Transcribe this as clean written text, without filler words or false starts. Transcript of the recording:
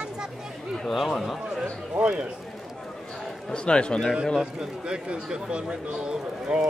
Look at that one, huh? Oh, yes. That's a nice one there too, look. That guy's got fun written all over it. Oh.